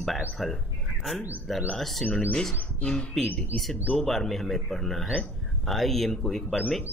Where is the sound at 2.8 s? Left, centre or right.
Left.